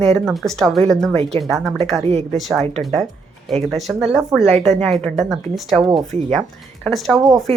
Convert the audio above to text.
നേരം നമുക്ക് സ്റ്റൗവിലൊന്നും വയ്ക്കണ്ട. നമ്മുടെ കറി ഏകദേശം ആയിട്ടുണ്ട്. ഏകദേശം നല്ല ഫുള്ളായിട്ട് തന്നെ ആയിട്ടുണ്ട്. നമുക്കിനി സ്റ്റൗ ഓഫ് ചെയ്യാം. കാരണം സ്റ്റൗ ഓഫ്